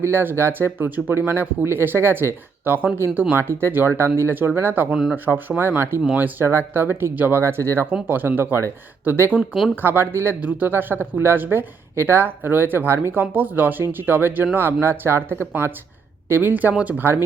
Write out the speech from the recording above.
বিলাস গাছে প্রচুর পরিমাণে ফুল এসে গেছে, তখন কিন্তু মাটিতে জল টান দিলে চলবে না, তখন সবসময় মাটি ময়েশ্চার রাখতে হবে, ঠিক জবা গাছে যেরকম পছন্দ করে। তো দেখুন কোন খাবার দিলে দ্রুততার সাথে ফুল আসবে। এটা রয়েছে ভার্মি কম্পোস্ট 10 ইঞ্চি টবের জন্য আপনার 4 থেকে 5 টেবিল চামচ ভার্মি।